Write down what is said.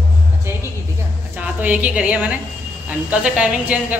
अच्छा एक ही की थी क्या? अच्छा हाँ, तो एक ही करी है मैंने। एंड कल से टाइमिंग चेंज कर।